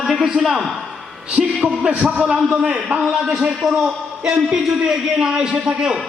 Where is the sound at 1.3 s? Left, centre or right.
Right.